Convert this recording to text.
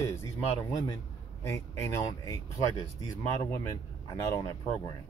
These modern women ain't like this. These modern women are not on that program.